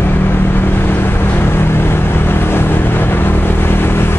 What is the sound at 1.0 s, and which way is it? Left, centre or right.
Vehicle, left.